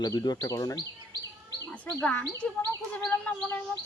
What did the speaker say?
Video একটা করো নাই? আজকে গান ঠিক মতো খুঁজে পেলাম না মনের মতো।